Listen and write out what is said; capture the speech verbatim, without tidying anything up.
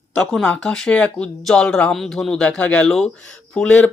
তখন আকাশে এক উজ্জ্বল রামধনু দেখা গেল। ফুলের।